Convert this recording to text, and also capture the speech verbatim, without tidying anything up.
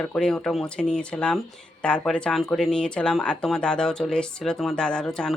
করে ওটা মুছে নিয়েছিলাম। তারপরে চান করে নিয়েছিলাম। আর তোমার দাদাও চলে এসেছিলো, তোমার দাদারও চান।